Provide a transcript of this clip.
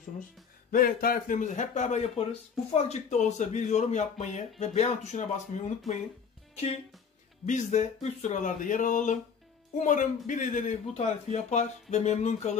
Ve tariflerimizi hep beraber yaparız. Ufacık da olsa bir yorum yapmayı ve beğen tuşuna basmayı unutmayın ki biz de üst sıralarda yer alalım. Umarım birileri bu tarifi yapar ve memnun kalır.